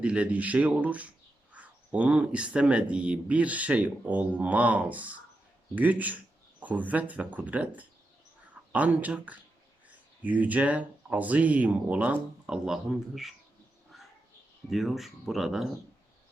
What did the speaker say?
Dilediği şey olur. Onun istemediği bir şey olmaz. Güç, kuvvet ve kudret ancak yüce, azim olan Allah'ındır diyor burada.